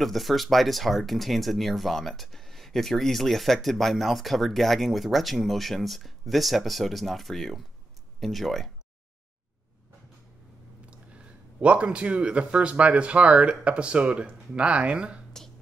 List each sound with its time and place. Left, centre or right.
0.0 s speech: centre
11.6 s speech: right